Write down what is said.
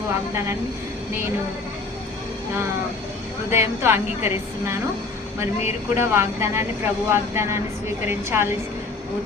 వాగ్దానాన్ని నేను హృదయంతో అంగీకరిస్తున్నాను. మరి మీరు కూడా వాగ్దానాన్ని, ప్రభు వాగ్దానాన్ని స్వీకరించాలి.